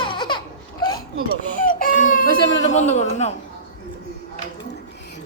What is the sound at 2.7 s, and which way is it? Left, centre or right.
Speech, left.